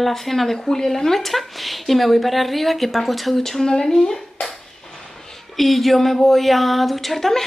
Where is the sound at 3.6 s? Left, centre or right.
Left.